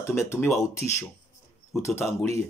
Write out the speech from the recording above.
Tumetumiwa utisho, ututangulie.